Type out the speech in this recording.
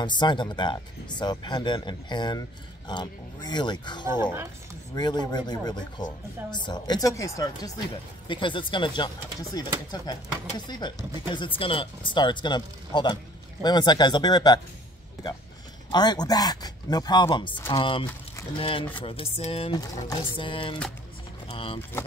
Signed on the back. So pendant and pin. Really cool. Really, really, really cool. So it's okay, Star. Just leave it because it's going to jump. Just leave it. It's okay. Just leave it because it's going to, Star, it's going to, hold on. Wait one sec, guys. I'll be right back. Here we go. All right, we're back. No problems. And then throw this in, throw this in, throw